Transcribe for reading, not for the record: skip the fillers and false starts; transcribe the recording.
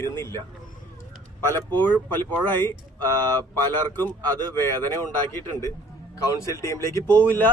ഇരുന്നില്ല. പലപ്പോഴായി പലർക്കും അത് വേദന ഉണ്ടാക്കിയിട്ടുണ്ട്. കൗൺസിൽ ടീമിലേക്ക് പോവില്ല.